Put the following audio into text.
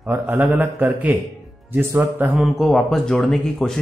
और अलग अलग करके जिस वक्त हम उनको वापस जोड़ने की कोशिश।